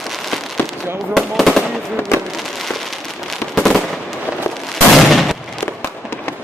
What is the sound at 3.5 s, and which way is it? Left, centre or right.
Fireworks, centre.